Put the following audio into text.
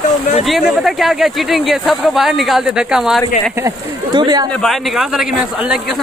मुजीब ने पता क्या किया, चीटिंग किया, सबको बाहर निकाल दे धक्का मार के। तू भी बाहर निकाल था, लेकिन मैं अल्लाह की कसम।